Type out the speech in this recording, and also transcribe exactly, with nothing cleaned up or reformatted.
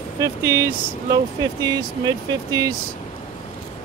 fifties, low fifties, mid fifties.